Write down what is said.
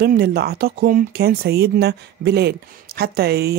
ضمن اللي أعتقهم كان سيدنا بلال، حتى.